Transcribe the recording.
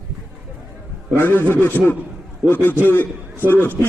राजेश देशमुख व त्यांची सर्व टीम.